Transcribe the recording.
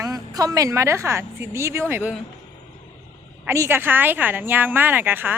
คอมเมนต์มาเด้อค่ะสิรีวิวให้เบิ่ง อันนี้ก็ขายค่ะนั่นยางมากนะก็ขาย